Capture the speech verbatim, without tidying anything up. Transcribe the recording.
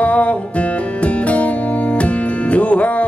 New.